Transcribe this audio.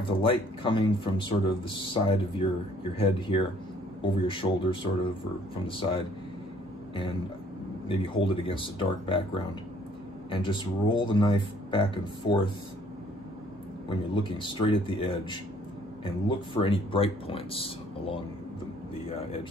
The light coming from sort of the side of your head here, over your shoulder sort of, or from the side, and maybe hold it against a dark background, and just roll the knife back and forth when you're looking straight at the edge, and look for any bright points along the edge.